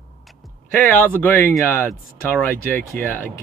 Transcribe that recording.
Hey, how's it going? It's Taurai Jack here again.